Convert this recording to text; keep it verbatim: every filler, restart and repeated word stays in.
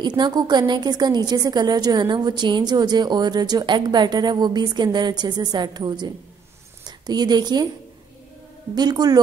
इतना कुक करना है कि इसका नीचे से कलर जो है ना वो चेंज हो जाए और जो एग बैटर है वो भी इसके अंदर अच्छे से सेट हो जाए। तो ये देखिए बिल्कुल।